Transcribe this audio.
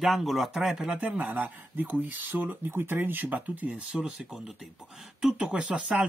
D'angolo a 3 per la Ternana, di cui 13 battuti nel solo secondo tempo. Tutto questo assalto.